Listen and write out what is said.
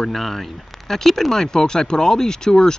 9. Now keep in mind, folks, I put all these tours